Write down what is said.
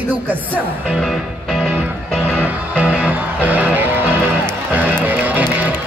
Educação.